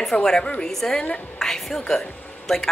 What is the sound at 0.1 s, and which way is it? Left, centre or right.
Speech, centre.